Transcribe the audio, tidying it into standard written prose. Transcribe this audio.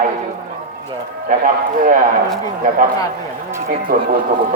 นะครับเพื่อ นะครับ ที่ส่วนบุญส่วนกุศล